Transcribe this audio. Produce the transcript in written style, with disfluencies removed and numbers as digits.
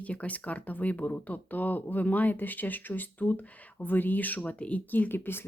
Якась карта вибору. Тобто ви маєте ще щось тут вирішувати, і тільки після.